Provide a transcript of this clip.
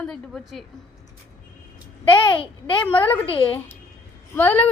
தூக்கிட்டு போச்சு. டேய் டேய் முதல்ல குட்டி, முதல்ல.